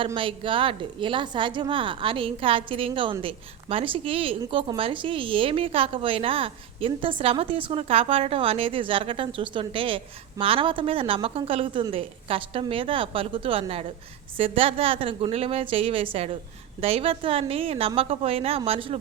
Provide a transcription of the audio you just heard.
My God, ఇలా సాధ్యమా అని ఇంకా ఆశ్చర్యంగా ఉంది. మనిషికి ఇంకొక మనిషి ఏమీ కాకపోయినా ఇంత శ్రమ తీసుకుని కాపాడటం అనేది జరగటం చూస్తుంటే మానవత మీద నమ్మకం కలుగుతుంది, కష్టం మీద పలుకుతూ అన్నాడు. సిద్ధార్థ అతని గుండెల మీద చెయ్యి వేశాడు. దైవత్వాన్ని నమ్మకపోయినా మనుషులు.